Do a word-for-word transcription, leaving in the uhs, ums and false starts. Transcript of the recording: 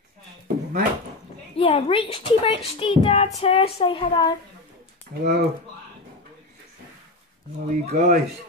Mate? Yeah, Reach Team H D Dad's here. Say hello. Hello. How are you guys?